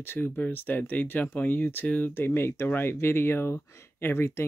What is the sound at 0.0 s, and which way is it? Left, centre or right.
Speech, left.